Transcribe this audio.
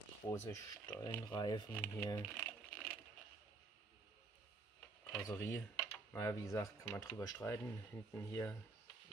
Große Stollenreifen hier. Karosserie. Naja, wie gesagt, kann man drüber streiten. Hinten hier.